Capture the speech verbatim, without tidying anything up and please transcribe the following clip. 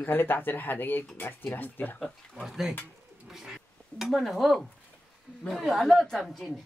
खाले तातेर खाँदै कि अस्तिर अस्तिर। मन हो। हेलो चम्चिन।